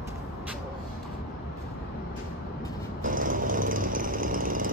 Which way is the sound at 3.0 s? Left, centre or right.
Right.